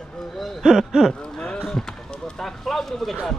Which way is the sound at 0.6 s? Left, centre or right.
Centre.